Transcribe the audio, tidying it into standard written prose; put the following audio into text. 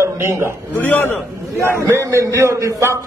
Runinga. Tuliona. Mimi ndio de facto.